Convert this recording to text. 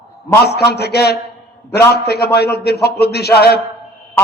মাঝখান থেকে ব্রাক থেকে মঈনুদ্দিন ফখরুদ্দিন সাহেব।